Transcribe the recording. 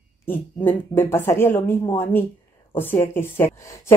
Y me pasaría lo mismo a mí. O sea que se